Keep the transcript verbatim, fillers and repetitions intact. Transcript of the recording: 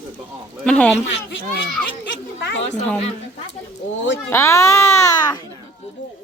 มันหอม มันหอม โอ้ย อ่า